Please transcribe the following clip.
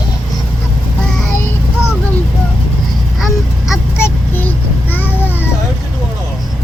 പോകുമ്പോ അപ്പയ്ക്ക്.